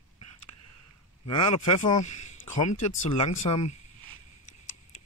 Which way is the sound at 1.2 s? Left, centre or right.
Centre.